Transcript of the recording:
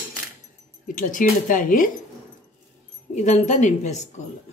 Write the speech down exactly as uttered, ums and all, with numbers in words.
ఇట్లా చీలుతాయి. ఇదంతా నింపేసుకోవాలి.